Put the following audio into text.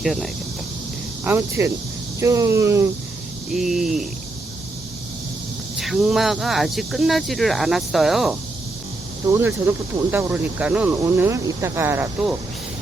내려놔야겠다. 아무튼 좀 이 장마가 아직 끝나지를 않았어요. 또 오늘 저녁부터 온다 그러니까는 오늘 이따가라도.